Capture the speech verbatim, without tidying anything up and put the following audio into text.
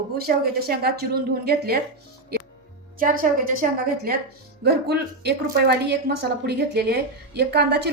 बघू. शेवग्याच्या शेंगा चिरून धुवून घेतल्यात. चार शेवग्याच्या शेंगा घेतल्यात. घरकुल एक रुपयेवाली एक मसाला पुडी घेतलेली आहे. एक कांदा चिरून.